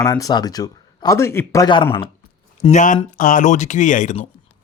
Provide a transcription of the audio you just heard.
കാണാൻ സാധിച്ചു. അത് ഇപ്രകാരമാണ്: ഞാൻ ആലോചിക്കുകയായിരുന്നു.